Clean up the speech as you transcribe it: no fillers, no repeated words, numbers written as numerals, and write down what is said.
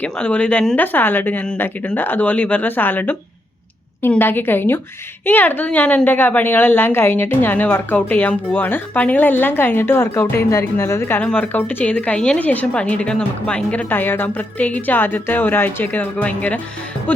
അതുപോലെ ഇതെന്റെ സാലഡ് ഞാൻ ഉണ്ടാക്കിയിട്ടുണ്ട്. അതുപോലെ ഇവരുടെ സാലഡും ഉണ്ടാക്കി കഴിഞ്ഞു. ഇനി അടുത്തത് ഞാൻ എന്റെ പണികളെല്ലാം കഴിഞ്ഞിട്ട് ഞാൻ വർക്കൗട്ട് ചെയ്യാൻ പോവാണ്. പണികളെല്ലാം കഴിഞ്ഞിട്ട് വർക്കൗട്ട് ചെയ്യുന്നതായിരിക്കും നല്ലത്. കാരണം വർക്കൗട്ട് ചെയ്ത് കഴിഞ്ഞതിന് ശേഷം പണിയെടുക്കാൻ നമുക്ക് ഭയങ്കര ടയേർഡാകും. പ്രത്യേകിച്ച് ആദ്യത്തെ ഒരാഴ്ചയൊക്കെ നമുക്ക് ഭയങ്കര